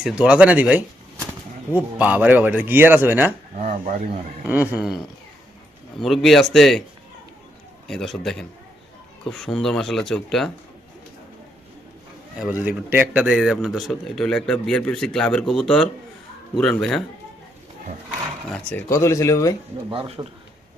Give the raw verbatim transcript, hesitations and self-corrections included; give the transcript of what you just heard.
দৌড়া যায় না দি ভাই? ও বাবারে বাবা, এটা গিয়ার আছে ভাই না? হ্যাঁ, বাড়ি মারে। হুম হুম মুরব্বী আসতে। এই দর্শক দেখেন, খুব সুন্দর মাসাল্লাহ চোখটা। এবার যদি একটু ট্যাগটা দেয় আপনার দর্শক, এটা হলো একটা বিআরপিএফসি ক্লাবের কবুতর। ঘুরান ভাই। হ্যাঁ, আচ্ছা, কত হলেছিল ভাই? বারোশো।